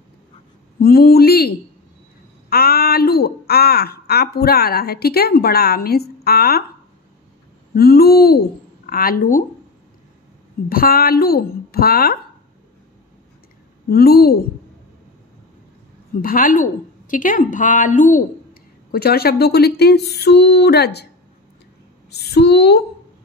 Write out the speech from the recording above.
मूली, आलू, आ पूरा आ रहा है, ठीक है, बड़ा मीन्स आ, लू, आलू, भालू, भा लू, भालू, ठीक है, भालू। कुछ और शब्दों को लिखते हैं। सूरज, सू।